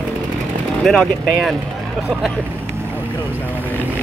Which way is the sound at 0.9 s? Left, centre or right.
Centre.